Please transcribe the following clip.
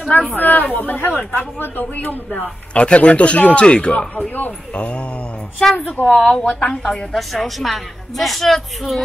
但是我们泰国人大部分都会用的。啊，泰国人都是用这个。好用。哦。像这个我当导游的时候是吗？就是出。